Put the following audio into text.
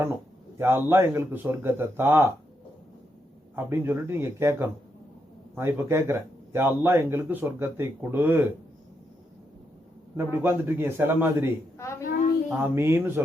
வரணும். யா அல்லாஹ் எங்களுக்கு சொர்க்கத்தை தா அப்படின்னு சொல்லிட்டு நீங்க கேட்கணும். நான் இப்ப கேட்கிறேன், யா அல்லாஹ் எங்களுக்கு சொர்க்கத்தை கொடு. என்ன இப்படி உட்கார்ந்துட்டு இருக்கீங்க சில மாதிரி? ஆமீன்னு.